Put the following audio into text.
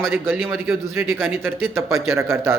गल्लीमध्ये किंवा दुसऱ्या ठिकाणी, तर ते तपश्चर्या करतात.